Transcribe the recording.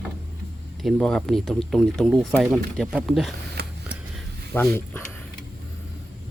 เห็นบ่ครับนี่ตรงนี้ตรงรูไฟมันเดี๋ยวแป๊บนึงเด้อ วางนี่